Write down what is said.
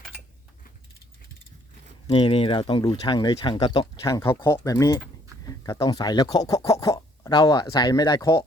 นี่เราต้องดูช่างเลยช่างก็ต้องช่างเขาเคาะแบบนี้ ก็ต้องใส่แล้วเคาะเคาะเคาะเคาะเราอะใส่ไม่ได้เคาะ